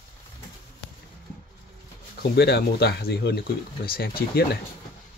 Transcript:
Không biết là mô tả gì hơn thì quý vị cũng phải xem chi tiết này.